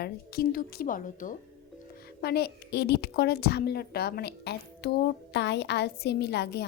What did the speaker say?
কিন্তু কি বলো তো, মানে এডিট করার ঝামেলাটা মানে এতটাই আলসেমি লাগে।